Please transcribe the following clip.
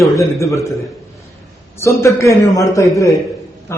ಒಳ್ಳೆ ನಿದ್ದೆ ಬರ್ತದೆ. ಸ್ವಂತಕ್ಕೆ ನೀವು ಮಾಡ್ತಾ ಇದ್ರೆ.